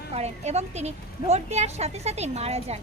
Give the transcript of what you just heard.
করেন এবং তিনি ভোট দেওয়ার সাথে সাথেই মারা যান।